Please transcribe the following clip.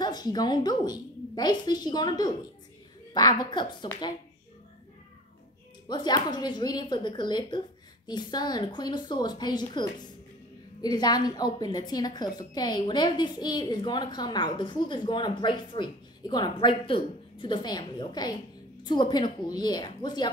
Cups, she gonna do it. Basically, she gonna do it. Five of Cups, okay? What's the outcome of this reading for the collective? The Sun, the Queen of Swords, Page of Cups. It is out in the open, the Ten of Cups, okay? Whatever this is, is gonna come out. The truth is gonna break free. It's gonna break through to the family, okay? Two of Pentacles, yeah. What's the outcome?